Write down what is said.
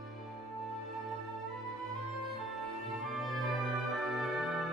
(no speech)